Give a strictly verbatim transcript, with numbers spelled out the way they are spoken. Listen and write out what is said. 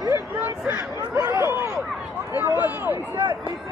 Hey, boys, reset, reset.